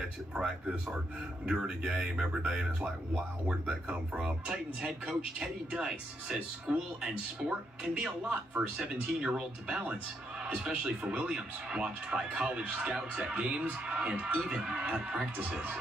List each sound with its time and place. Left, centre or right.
1.4 s speech: centre
8.3 s speech: right
8.8 s speech: centre